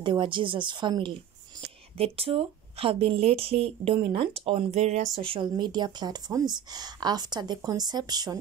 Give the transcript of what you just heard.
The WaJesus family. The two have been lately dominant on various social media platforms after the conception